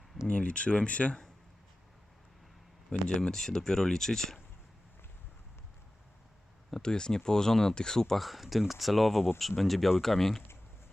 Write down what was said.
Nie liczyłem się. Będziemy się dopiero liczyć. A tu jest niepołożony na tych słupach tynk celowo, bo będzie biały kamień.